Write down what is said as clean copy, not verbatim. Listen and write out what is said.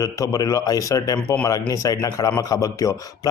જથ્થો ભરેલો Eicher tempo માર્ગની સાઈડના ખાડામાં ખાબક્યો.